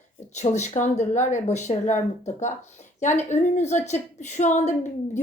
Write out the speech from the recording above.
Çalışkandırlar ve başarılar mutlaka. Yani önünüz açık. Şu anda.